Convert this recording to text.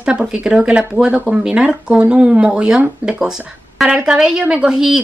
Porque creo que la puedo combinar con un mogollón de cosas. Para el cabello me cogí